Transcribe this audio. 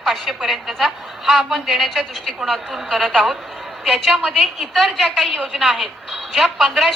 500 पर्यंतचा हा आपण देण्याच्या दृष्टिकोनातून करत आहोत. त्याच्यामध्ये इतर ज्या काही योजना आहेत, ज्या 1500.